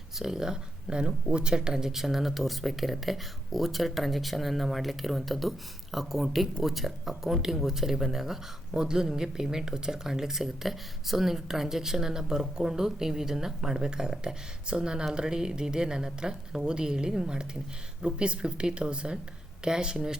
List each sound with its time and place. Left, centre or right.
0.2 s speech: centre